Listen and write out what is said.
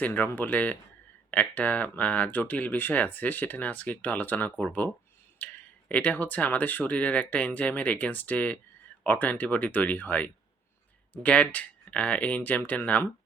Syndrome বলে একটা জটিল বিষয় আছে, সেটা নিয়ে আজকে একটু আলোচনা করব। এটা হচ্ছে আমাদের শরীরের একটা এনজাইমের এগেইনস্টে অটো অ্যান্টিবডি তৈরি হয়। গ্যাড এই এনজাইমটার নাম।